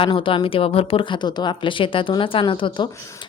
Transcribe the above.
होतो आम्ही तेव्हा भरपूर खात होतो, आपल्या शेतातूनच आणत होतो.